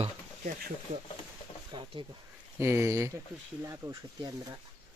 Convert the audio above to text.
ट्र्याकसुटको काटेको। ए। ट्र्याकसुट सिलाएको उसको त्यहाँनिर।